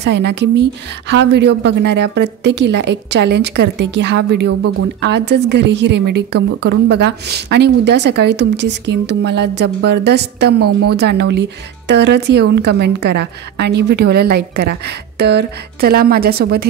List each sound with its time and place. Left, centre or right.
0.0 s a woman's voice: right